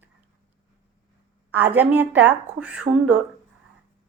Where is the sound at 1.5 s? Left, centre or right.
Centre.